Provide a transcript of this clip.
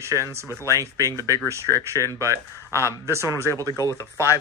With length being the big restriction, but this one was able to go with a 5.